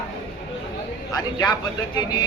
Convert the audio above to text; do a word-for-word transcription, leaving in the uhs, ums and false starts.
आणि ज्या पद्धतीने.